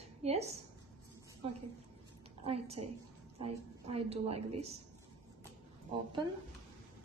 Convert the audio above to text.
Yes? Okay. I do like this. Open.